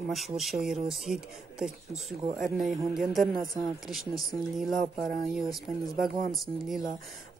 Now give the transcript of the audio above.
مشہوٗر شٲعر اوس یہِ تہِ۔ تہٕ سُہ گوٚو اَرنَے ہُنٛد یٔنٛدٕر نژان، کرٛشنہٕ سٕنٛز لیٖلا پَران۔ یہِ ٲس پنٛنِس بھگوان سٕنٛز لیٖلا۔